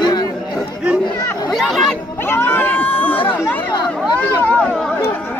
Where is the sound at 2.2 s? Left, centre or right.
Left.